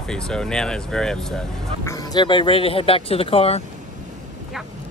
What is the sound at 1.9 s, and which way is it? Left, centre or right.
Speech, centre.